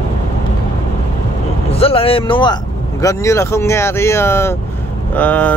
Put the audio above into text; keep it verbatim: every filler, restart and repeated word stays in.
Rất là êm đúng không ạ? Gần như là không nghe thấy uh, uh,